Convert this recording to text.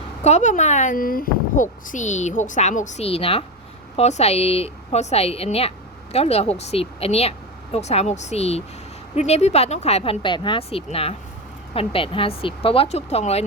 ก็ประมาณ64 63 64นะ พอใส่อันเนี้ยก็เหลือ60อันเนี้ย63 64รุ่นนี้พี่ปาต้องขาย1,850นะ1,850เพราะว่าชุบทองร้อย